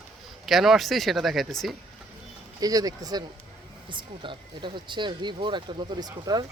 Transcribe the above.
কেন আসছি সেটা দেখাইতেছি। এই যে দেখতেছেন স্কুটার, এটা হচ্ছে রিভোর একটা নতুন স্কুটার।